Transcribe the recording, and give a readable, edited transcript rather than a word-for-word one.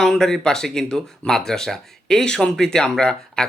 বাউন্ডারির পাশে কিন্তু মাদ্রাসা। এই সম্প্রীতি আমরা।